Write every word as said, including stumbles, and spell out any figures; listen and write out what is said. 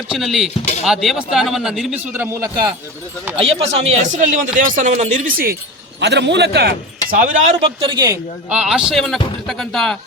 ಖರ್ಚಿನಲ್ಲಿ ಆ ದೇವಸ್ಥಾನವನ್ನ ನಿರ್ಮಿಸುವುದರ ಮೂಲಕ, ಅಯ್ಯಪ್ಪ ಸ್ವಾಮಿಯ ಹೆಸರಲ್ಲಿ ಒಂದು ದೇವಸ್ಥಾನವನ್ನು ನಿರ್ಮಿಸಿ, ಅದರ ಮೂಲಕ ಸಾವಿರಾರು ಭಕ್ತರಿಗೆ ಆ ಆಶ್ರಯವನ್ನ ಕೊಟ್ಟಿರ್ತಕ್ಕಂತಹ.